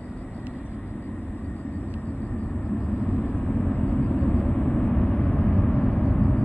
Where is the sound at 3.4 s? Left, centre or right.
Centre.